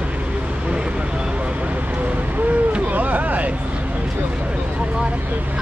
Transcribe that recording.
All right. A lot of people.